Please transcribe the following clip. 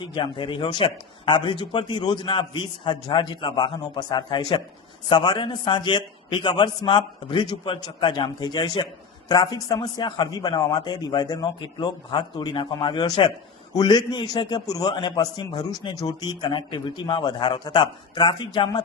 જામ થઈ રહ્યો છે. આ બ્રિજ ઉપરથી રોજના 20,000 જેટલા વાહનો પસાર થાય છે. સવારે અને સાંજે પીક અવર્સમાં બ્રિજ ઉપર ચક્કાજામ થઈ જાય છે. ટ્રાફિક સમસ્યા હળવી બનાવવા માટે ડિવાઈડરનો કેટલોક ભાગ તોડી નાખવામાં આવ્યો છે. ઉલ્લેખનીય છે કે પૂર્વ અને પશ્ચિમ ભરૂચને જોડતી કનેક્ટિવિટીમાં વધારો થતા ટ્રાફિક જામમાં.